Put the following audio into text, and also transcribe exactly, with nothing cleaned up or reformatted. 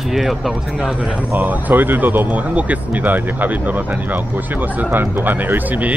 기회였다고 생각을 합니다. 어, 저희들도 너무 행복했습니다. 이제 가빈 변호사님하고 실무 수습하는 동안에 열심히.